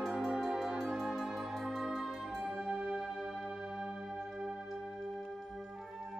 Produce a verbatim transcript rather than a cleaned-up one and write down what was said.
(no speech)